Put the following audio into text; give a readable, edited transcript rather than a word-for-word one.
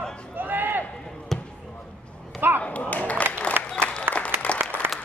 Fuck!